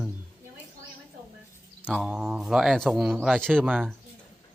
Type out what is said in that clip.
ยังไม่เขายังไม่ส่งมา อ๋อรอแอนส่งรายชื่อมา